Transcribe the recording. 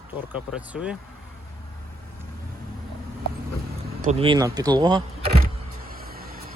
Торка працює. Подвійна підлога.